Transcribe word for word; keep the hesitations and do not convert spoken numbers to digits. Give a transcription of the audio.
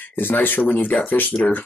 is nice for when you've got fish that are